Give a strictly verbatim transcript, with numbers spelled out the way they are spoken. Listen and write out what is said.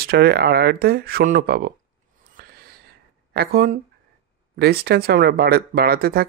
আর আরতে শূন্য পাবো। এখন রেজিস্ট্যান্স আমরা বাড়াতে থাকি।